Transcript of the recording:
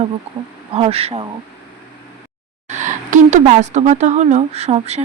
অভিভাবকও, ভরসাও। কিন্তু বাস্তবতা হলো সব।